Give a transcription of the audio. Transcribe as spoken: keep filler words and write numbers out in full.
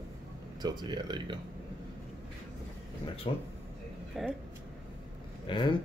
Tilt it, yeah, there you go. Next one. Okay. And.